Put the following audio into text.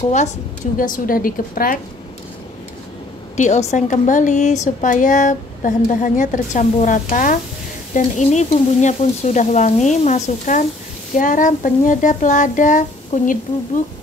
Kuas juga sudah digeprek. Dioseng kembali supaya bahan-bahannya tercampur rata. Dan ini bumbunya pun sudah wangi. Masukkan garam, penyedap, lada, kunyit bubuk.